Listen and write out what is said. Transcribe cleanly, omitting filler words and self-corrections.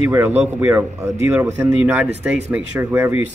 We are local. We are a dealer within the United States. Make sure whoever you